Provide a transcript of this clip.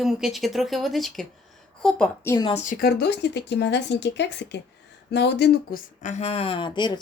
Мукички, трохи водички. Хопа, і в нас шикардосні такі малесенькі кексики на один укус. Ага, дирочка.